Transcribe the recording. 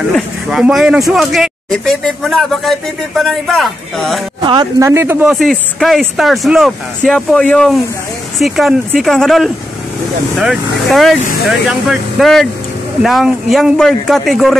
Kumain ng suwaki. Ipipip mo na, baka ipipip pa ng iba. At nandito po si Sky Star Slope. Siya po yung sikan kadol? Third. Third. Third young bird. Third ng Young Bird category.